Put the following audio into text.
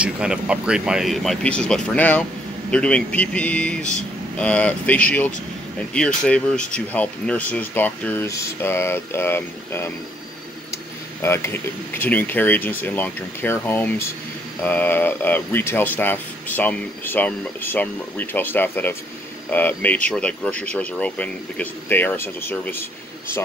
To kind of upgrade my pieces, but for now, they're doing PPEs, face shields, and ear savers to help nurses, doctors, continuing care agents in long-term care homes, retail staff, some retail staff that have made sure that grocery stores are open because they are essential service.